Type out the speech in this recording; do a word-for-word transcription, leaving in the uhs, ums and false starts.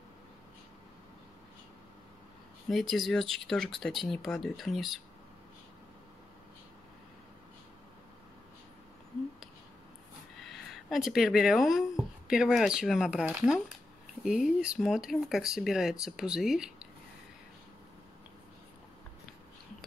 Эти звездочки тоже, кстати, не падают вниз. А теперь берем, переворачиваем обратно и смотрим, как собирается пузырь.